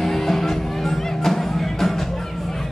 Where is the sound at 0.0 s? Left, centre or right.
Centre.